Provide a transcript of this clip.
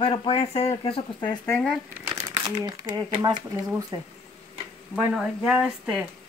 Pero puede ser el queso que ustedes tengan y que más les guste. Bueno, ya.